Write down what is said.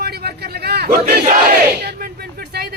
వర్కర్లుగా retirement benefits 5.